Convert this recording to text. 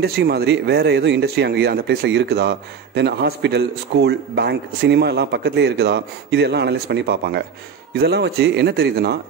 Industry மாதிரி வேறு எதுவும் இண்டஸ்ட்ரி அங்கே அந்த பிளேஸில் இருக்குதா, then hospital, school, bank, cinema எல்லாம் பக்கத்துலேயே இருக்குதா, இதெல்லாம் அனலைஸ் பண்ணி பார்ப்பாங்க. இதெல்லாம் வச்சு என்ன தெரியுதுன்னா,